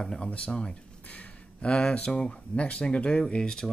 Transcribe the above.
On the side. So next thing I do is to